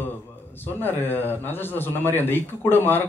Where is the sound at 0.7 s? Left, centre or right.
Left.